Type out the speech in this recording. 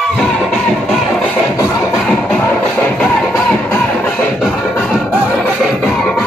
(no speech)